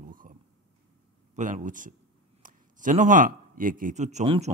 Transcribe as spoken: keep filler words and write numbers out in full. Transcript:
如何。不但如此，神的话也给出种种。